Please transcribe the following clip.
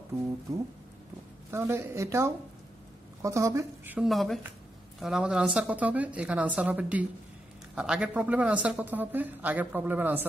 2 2 2। তাহলে এটাও কত হবে? শূন্য হবে। তাহলে আমাদের আনসার কত হবে? এখানে আনসার হবে ডি। আর আগের প্রবলেমের আনসার কত হবে? আগের প্রবলেমের আনসার।